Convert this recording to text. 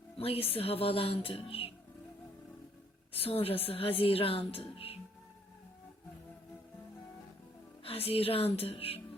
Mayıs'ı havalandır. Sonrası Haziran'dır. Haziran'dır.